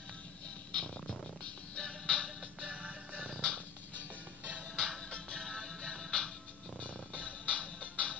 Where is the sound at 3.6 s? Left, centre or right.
Left.